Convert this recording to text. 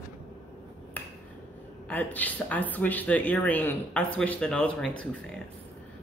I switched the earring, I switched the nose ring too fast.